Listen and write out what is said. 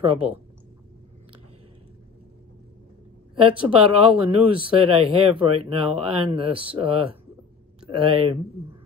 Trouble. That's about all the news that I have right now on this. I